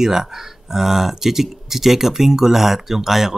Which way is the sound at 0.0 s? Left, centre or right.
Centre.